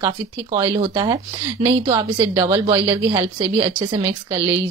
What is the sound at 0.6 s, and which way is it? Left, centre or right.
A woman's voice, centre.